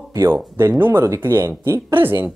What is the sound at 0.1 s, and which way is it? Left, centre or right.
Speech, right.